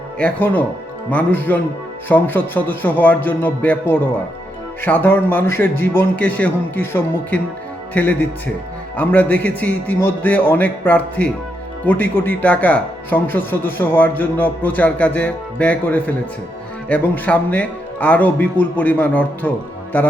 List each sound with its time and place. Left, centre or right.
0.2 s speech: centre